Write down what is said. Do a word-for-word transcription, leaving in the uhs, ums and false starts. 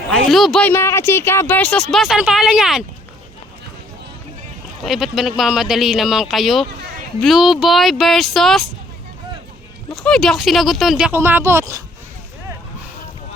Blue Boy, mga kachika, versus Boss. Anong pangalan yan? Eh, ba't ba nagmamadali naman kayo? Blue Boy versus... Naku, hindi ako sinagot, hindi ako umabot.